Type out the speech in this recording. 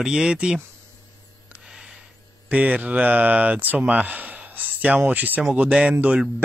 Rieti per insomma ci stiamo godendo il